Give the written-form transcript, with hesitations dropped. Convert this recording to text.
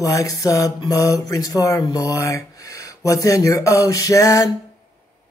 Like submarines for more. What's in your ocean?